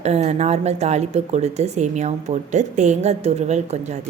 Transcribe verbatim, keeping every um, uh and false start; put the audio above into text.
Normal தாளிப்பு கொடுத்து சேமியாவும் போட்டு தேங்காய் துருவல் கொஞ்சம் அதிகம்.